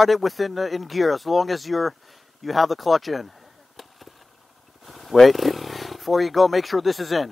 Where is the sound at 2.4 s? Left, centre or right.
Centre.